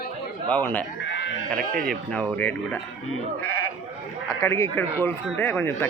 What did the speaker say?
బాగున్నాయి, కరెక్టే చెప్పినావు రేటు కూడా. అక్కడికి ఇక్కడికి పోల్చుకుంటే కొంచెం తక్కువ.